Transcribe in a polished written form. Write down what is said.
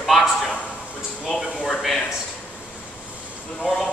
Box jump, which is a little bit more advanced. The normal.